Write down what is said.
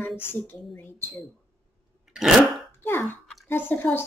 I'm seeking Ray too. Huh? Yeah, that's the first.